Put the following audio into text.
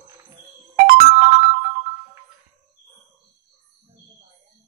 (no speech)